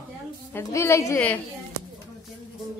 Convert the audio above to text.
হেব্বি লাগছে।